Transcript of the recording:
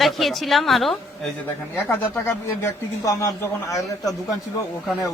দেখিয়েছিলাম আরো। এই যে দেখেন 1000 টাকার এই ব্যাগটি কিন্তু আমার যখন আগের একটা দোকান ছিল ওখানে।